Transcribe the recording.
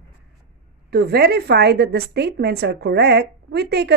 To verify that the statements are correct, we take a